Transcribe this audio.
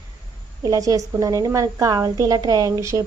ఇలా చేసుకున్నానండి. మనకు కావాలితే ఇలా ట్రయాంగిల్ షేప్.